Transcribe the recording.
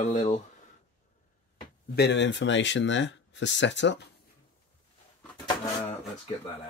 A little bit of information there for setup. Let's get that out.